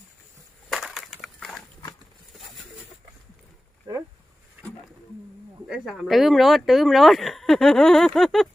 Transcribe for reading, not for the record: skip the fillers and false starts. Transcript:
ได้ 3 โล ตื้มโลด ตื้มโลด